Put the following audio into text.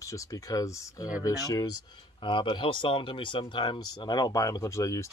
just because of issues. But he'll sell them to me sometimes, and I don't buy them as much as I used